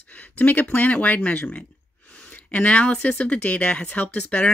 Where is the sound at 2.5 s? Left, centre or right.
Left.